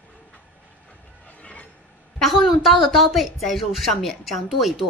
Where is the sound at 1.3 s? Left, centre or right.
Left.